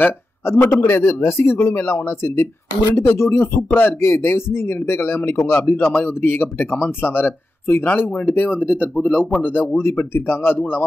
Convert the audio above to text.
அது மட்டும் கிடையாது, ரசிகர்களும் எல்லாம் ஒன்றா சேர்ந்து உங்க ரெண்டு பேர் ஜோடியும் சூப்பராக இருக்கு, தயவு செஞ்சு இங்க ரெண்டு பேர் கல்யாணம் பண்ணிக்கோங்க அப்படின்ற மாதிரி வந்துட்டு ஏகப்பட்ட கமெண்ட்ஸ்லாம் வேற. ஸோ இதனால இவங்க ரெண்டு பேர் வந்துட்டு தற்போது லவ் பண்றதை உறுதிப்படுத்தியிருக்காங்க. அதுவும் இல்லாமல்